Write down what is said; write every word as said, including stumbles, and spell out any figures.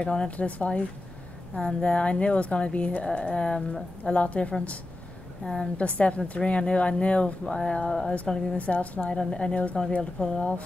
Going into this fight, and uh, I knew it was going to be uh, um, a lot different. Um, just stepping into the ring, I knew I knew I, I was going to be myself tonight, and I knew I was going to be able to pull it off.